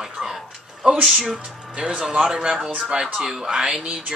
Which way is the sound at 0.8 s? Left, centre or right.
Right.